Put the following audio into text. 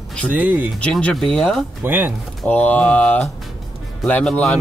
Sí. Ginger beer. When? Or lemon lime.